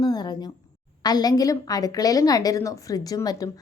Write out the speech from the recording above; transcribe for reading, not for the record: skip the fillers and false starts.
നിറഞ്ഞു. അല്ലെങ്കിലും അടുക്കളയിലും കണ്ടിരുന്നു ഫ്രിഡ്ജും മറ്റും.